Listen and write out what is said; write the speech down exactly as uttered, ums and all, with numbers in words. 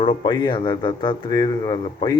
பையன், அந்த தத்தாத்திரேயருங்கிற அந்த பையன்.